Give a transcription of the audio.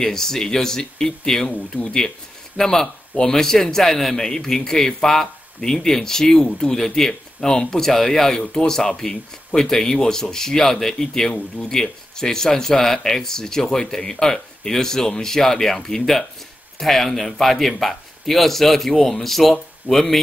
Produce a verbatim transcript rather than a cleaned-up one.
点四，也就是一点五度电。那么我们现在呢，每一坪可以发零点七五度的电，那我们不晓得要有多少坪会等于我所需要的一点五度电，所以算出来 x 就会等于二，也就是我们需要两坪的太阳能发电板。第二十二题问我们说，文明。